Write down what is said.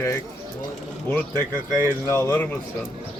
Bunu TKK eline alır mısın?